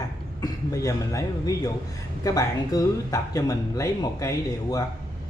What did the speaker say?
Bây giờ mình lấy ví dụ, các bạn cứ tập cho mình lấy một cái điệu.